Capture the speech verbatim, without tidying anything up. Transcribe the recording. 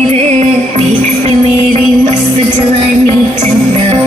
रे, देख के मेरी मस्त जवानी चंदा।